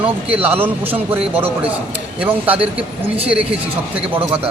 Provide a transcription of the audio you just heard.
মানবকে লালন পোষণ করে বড় করেছি এবং তাদেরকে পুলিশে রেখেছি, সবথেকে বড় কথা।